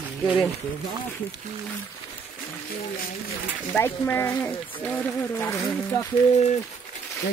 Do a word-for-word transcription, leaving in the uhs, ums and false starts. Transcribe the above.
के अरे बाइकमा।